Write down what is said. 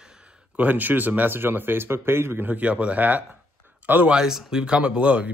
Go ahead and shoot us a message on the Facebook page. We can hook you up with a hat. Otherwise, leave a comment below. If you